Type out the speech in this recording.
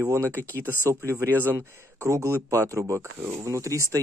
Его на какие-то сопли врезан круглый патрубок. Внутри стоит.